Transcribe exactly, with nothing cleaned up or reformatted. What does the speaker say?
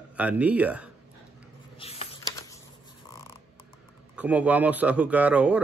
Ania. ¿Cómo vamos a jugar ahora?